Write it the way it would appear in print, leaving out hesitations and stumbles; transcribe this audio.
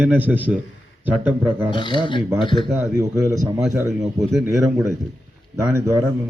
BNSS చట్టం ప్రకారంగా మీ బాధ్యత అది. ఒకవేళ సమాచారం ఇవ్వకపోతే నేరం కూడా అవుతుంది. దాని ద్వారా మేము.